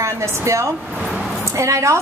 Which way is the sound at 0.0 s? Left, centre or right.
Right.